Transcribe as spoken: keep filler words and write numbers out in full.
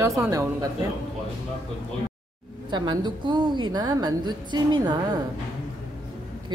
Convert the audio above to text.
쪄서 나오는 것 같아요. 자, 만두국이나 만두찜이나.